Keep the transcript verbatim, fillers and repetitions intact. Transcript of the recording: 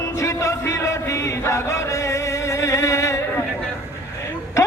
বঞ্চিত সিলটি জাগরে।